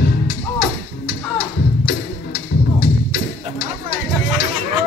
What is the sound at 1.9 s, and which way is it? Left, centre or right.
Music, left.